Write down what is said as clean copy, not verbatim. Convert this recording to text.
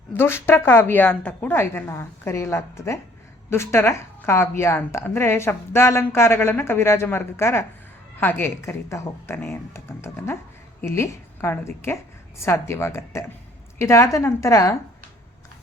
ದುಷ್ಟ ಕಾವ್ಯ ಅಂತ ಕೂಡ ಇದನ್ನು ಕರೆಯಲಾಗ್ತದೆ. ದುಷ್ಟರ ಕಾವ್ಯ ಅಂತ ಅಂದರೆ ಶಬ್ದಾಲಂಕಾರಗಳನ್ನು ಕವಿರಾಜ ಮಾರ್ಗಕಾರ ಹಾಗೆ ಕರೀತಾ ಹೋಗ್ತಾನೆ ಅಂತಕ್ಕಂಥದ್ದನ್ನು ಇಲ್ಲಿ ಕಾಣೋದಕ್ಕೆ ಸಾಧ್ಯವಾಗತ್ತೆ. ಇದಾದ ನಂತರ.